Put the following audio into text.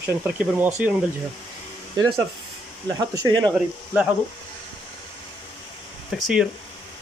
عشان تركيب المواصير من الجهة. للأسف لاحظت شيء هنا غريب، لاحظوا تكسير.